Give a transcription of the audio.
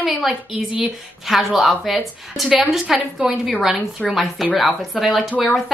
I mean like easy, casual outfits. Today I'm just kind of going to be running through my favorite outfits that I like to wear with